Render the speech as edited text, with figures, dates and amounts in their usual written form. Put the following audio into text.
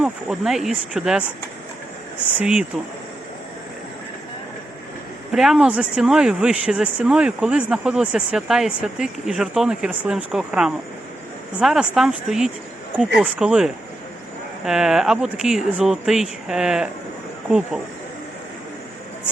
Одне із чудес світу. Прямо за стіною, вище за стіною, колись знаходилася святая святих і жертовник Єрусалимського храму. Зараз там стоїть купол скали, або такий золотий купол.